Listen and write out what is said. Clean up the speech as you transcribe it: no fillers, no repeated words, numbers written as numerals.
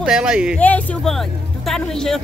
Tela aí. Ei, Silvânia, tu tá no Rio de Janeiro?